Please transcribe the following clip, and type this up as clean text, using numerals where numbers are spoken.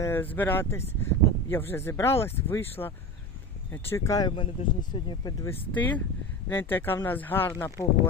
Збиратись. Ну, я вже зібралась, вийшла. Чекаю, мене повинні сьогодні підвести. Гляньте, яка в нас гарна погода.